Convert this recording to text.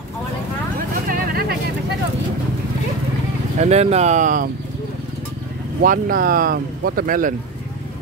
And then one watermelon.